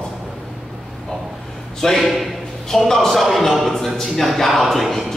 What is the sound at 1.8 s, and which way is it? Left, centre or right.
A man's voice, centre.